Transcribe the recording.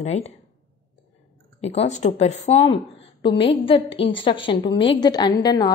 Right? Because to perform, to make that instruction, to make that AND and